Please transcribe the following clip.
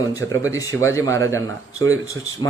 Chhatrapati Shivaji महाराजांना.